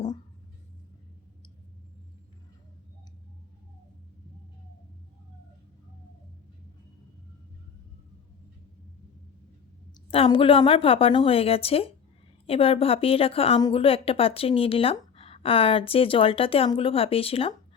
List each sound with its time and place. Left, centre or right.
10.1 s a woman's voice: centre